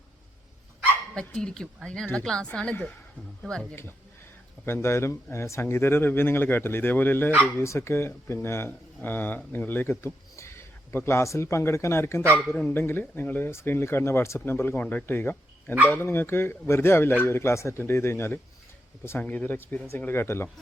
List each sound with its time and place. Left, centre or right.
1.1 s a woman's voice: centre
4.6 s speech: left
7.6 s speech: left
14.8 s speech: left
19.2 s speech: left
20.1 s speech: left